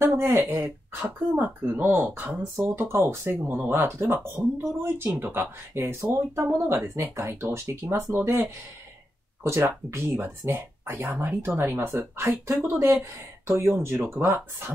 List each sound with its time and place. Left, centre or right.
0.0 s speech: right
1.3 s speech: right
2.5 s speech: right
12.5 s speech: right